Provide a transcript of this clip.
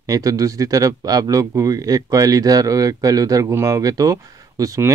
नहीं तो दूसरी तरफ आप लोग एक कॉइल इधर और एक कॉइल उधर घुमाओगे तो उसमें।